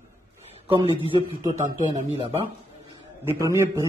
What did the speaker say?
Comme le disait plutôt tantôt un ami là-bas, les premiers.